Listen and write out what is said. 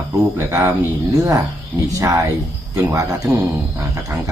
ปลูกแล้วก็มีเลือมีชายจนว่ากระทั่ง